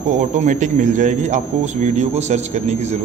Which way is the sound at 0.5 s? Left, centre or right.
Right.